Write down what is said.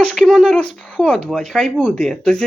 Трошки можна розходувати, хай буде. То.